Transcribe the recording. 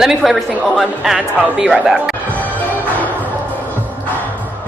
Let me put everything on and I'll be right back.